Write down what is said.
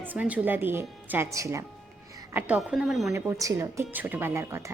লক্ষ্মণ ঝুলা দিয়ে যাচ্ছিলাম, আর তখন আমার মনে পড়ছিল ঠিক ছোটোবেলার কথা।